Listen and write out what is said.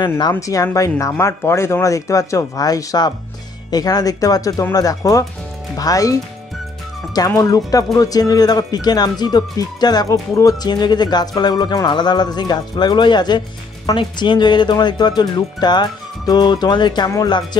নামছি। অ্যান্ড ভাই নামার পরে তোমরা দেখতে পাচ্ছ ভাই সাব, এখানে দেখতে পাচ্ছ তোমরা দেখো ভাই কেমন লুকটা পুরো চেঞ্জ হয়ে গেছে। দেখো পিকে নামছি তো পিকটা দেখো পুরো চেঞ্জ হয়ে গেছে, গাছপালাগুলো কেমন আলাদা আলাদা, সেই গাছপালাগুলোই আছে, অনেক চেঞ্জ হয়ে গেছে। তোমরা দেখতে পাচ্ছ লুকটা, তো তোমাদের কেমন লাগছে?